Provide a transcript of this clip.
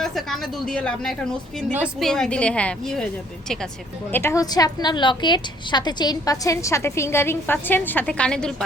আছে, কানে দুল দিয়ে লাভ না, একটা নোজপিন দিলে নোজপিন দিলে, হ্যাঁ। ইয়ে হয়ে যাবে। ঠিক আছে। এটা হচ্ছে আপনার লকেট, সাথে চেইন পাচ্ছেন, সাথে ফিঙ্গারিং পাচ্ছেন, সাথে কানে দুল।